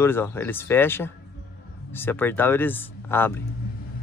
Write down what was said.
Ó, eles fecham. Se apertar, eles abrem.